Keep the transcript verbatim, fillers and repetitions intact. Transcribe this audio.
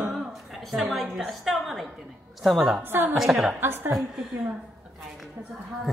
下は行った。下はまだ行ってない。下はまだ。下は明日から。明日行ってきます。お帰り。ちょっとハー